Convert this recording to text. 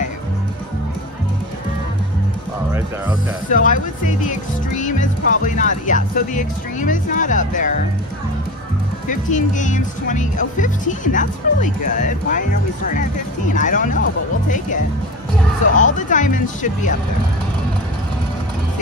Oh, right there, okay. So I would say the extreme is probably not, yeah, so the extreme is not up there. 15 games, 20, oh, 15, that's really good. Why are we starting at 15? I don't know, but we'll take it. So all the diamonds should be up there.